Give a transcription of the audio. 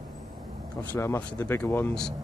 Obviously I'm after the bigger ones.